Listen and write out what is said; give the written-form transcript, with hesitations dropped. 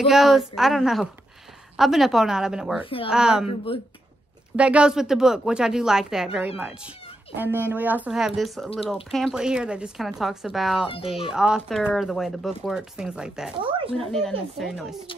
It goes, I don't know. I've been up all night. I've been at work. That goes with the book, which I do like that very much. And then we also have this little pamphlet here that just kind of talks about the author, the way the book works, things like that. We don't need unnecessary noise.